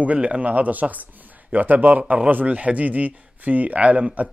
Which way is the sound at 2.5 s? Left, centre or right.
Right.